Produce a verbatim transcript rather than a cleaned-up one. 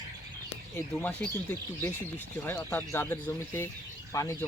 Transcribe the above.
এই দু মাসেই কিন্তু একটু বেশি বৃষ্টি হয়, অর্থাৎ যাদের জমিতে পানি।